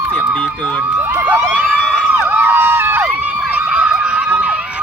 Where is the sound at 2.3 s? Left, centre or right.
Right.